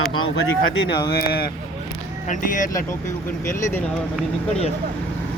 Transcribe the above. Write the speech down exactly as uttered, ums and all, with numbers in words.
પાઉંભાજી ખાધી ને હવે ઠંડી એટલે ટોપી ઉપીને પહેરી લીધી ને હવે બધી નીકળીએ.